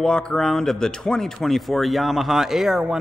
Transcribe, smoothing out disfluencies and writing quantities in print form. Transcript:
Walk around of the 2024 Yamaha AR1.